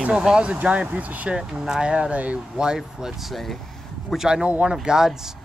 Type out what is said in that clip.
So if I was a giant piece of shit and I had a wife, let's say, which I know one of God's